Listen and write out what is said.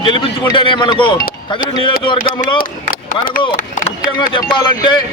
గెలిపించుకుంటేనే మనకు కదిరి నియోజకవర్గంలో మనకు ముఖ్యంగా చెప్పాలంటే.